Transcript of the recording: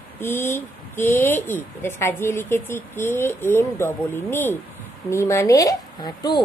E K E, এটা সাজিয়ে লিখেছি KNEE, knee, নি মানে হাঁটু।